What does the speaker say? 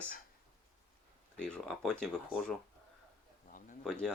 Ріжу, а потім виходжу по